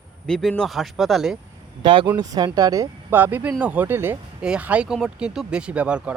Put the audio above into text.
বিভিন্ন হাসপাতালে, ডায়াগনস্টিক সেন্টারে বা বিভিন্ন হোটেলে এই হাই কমোড কিন্তু বেশি ব্যবহার করা।